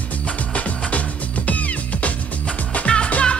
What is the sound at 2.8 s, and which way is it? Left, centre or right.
Music, left.